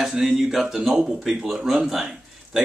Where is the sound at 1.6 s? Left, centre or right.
Centre.